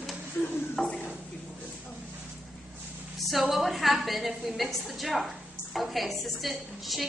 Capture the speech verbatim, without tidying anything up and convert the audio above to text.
Just a couple people did. So what would happen if we mixed the jar? Okay, assistant, shake.